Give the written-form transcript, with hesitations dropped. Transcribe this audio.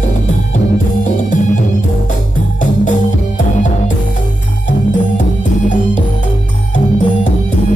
(no speech)